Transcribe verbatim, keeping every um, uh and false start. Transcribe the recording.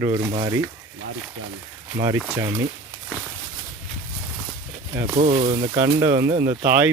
ஒரு மாரி மாரிச்சாமி. மாரிச்சாமி. அப்போது இந்த கண்டை வந்து அந்த தாய்.